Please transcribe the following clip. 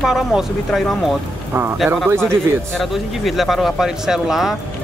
Levaram a moto, subtraíram a moto. Ah, eram dois indivíduos? Eram dois indivíduos, levaram o aparelho celular.